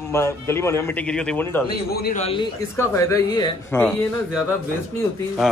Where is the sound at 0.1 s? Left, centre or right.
Centre.